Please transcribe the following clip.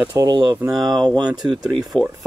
A total of now 1, 2, 3, 4,